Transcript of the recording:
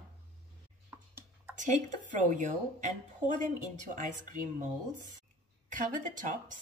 Take the froyo and pour them into ice cream molds. Cover the tops.